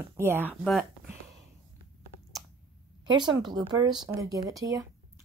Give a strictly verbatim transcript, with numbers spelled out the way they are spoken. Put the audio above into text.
Yeah, but here's some bloopers. I'm gonna give it to you.